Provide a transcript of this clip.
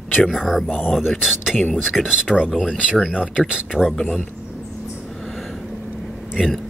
Jim Harbaugh, this team was going to struggle, and sure enough, they're struggling. In